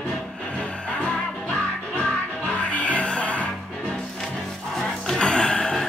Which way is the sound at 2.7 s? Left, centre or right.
Left.